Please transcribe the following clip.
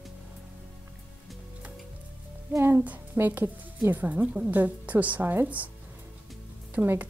And make it even, the two sides, to make